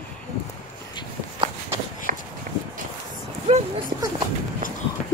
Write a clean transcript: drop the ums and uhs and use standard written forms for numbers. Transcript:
Run, let's run.